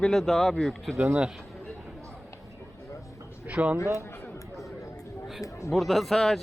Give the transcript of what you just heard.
Bile daha büyüktü döner. Şu anda burada sadece.